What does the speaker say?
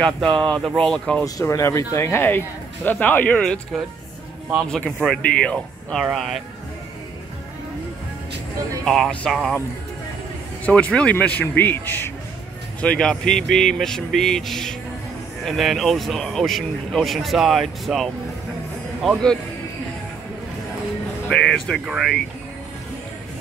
Got the roller coaster and everything. Hey, that's how you're. It's good. Mom's looking for a deal. All right. Awesome. So it's really Mission Beach. So you got PB, Mission Beach, and then Oceanside. So all good. There's the great.